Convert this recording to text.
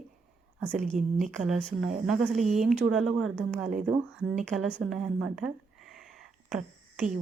అసలు ఎన్ని కలర్స్ ఉన్నాయో, నాకు అసలు ఏం చూడాలో కూడా అర్థం కాలేదు, అన్ని కలర్స్ ఉన్నాయన్నమాట. ప్రతి.